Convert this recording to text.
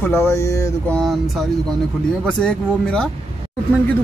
खुला हुआ है ये दुकान, सारी दुकानें खुली हैं, बस एक वो मेरा इक्विपमेंट की।